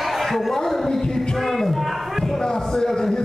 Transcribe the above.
So why do we keep trying to put ourselves in his